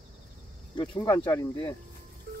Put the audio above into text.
요 중간짜리인데.